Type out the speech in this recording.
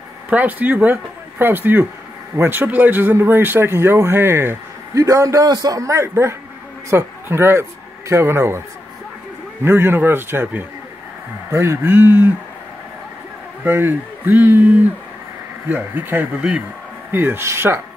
Props to you, bro. Props to you. When Triple H is in the ring shaking your hand, you done done something right, bro. So, congrats, Kevin Owens. New Universal Champion. Baby. Baby. Yeah, he can't believe it. He is shocked.